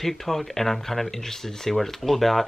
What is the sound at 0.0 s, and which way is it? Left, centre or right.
Speech, centre.